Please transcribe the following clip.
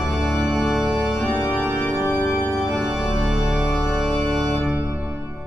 (no speech)